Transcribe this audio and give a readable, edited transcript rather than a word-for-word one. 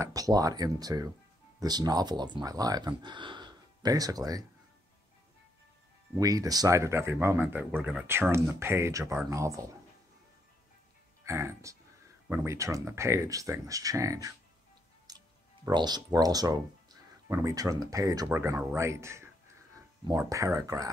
Plot into this novel of my life. And basically, we decide at every moment that we're going to turn the page of our novel. And when we turn the page, things change. We're also, when we turn the page, we're going to write more paragraphs.